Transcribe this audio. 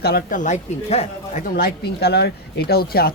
কালারটা light pink, হ্যাঁ, একদম light pink colour. এটা হচ্ছে।